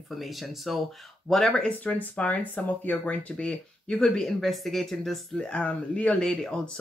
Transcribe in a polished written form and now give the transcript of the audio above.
Information. So whatever is transpiring, some of you are going to be, you could be investigating this Leo lady also.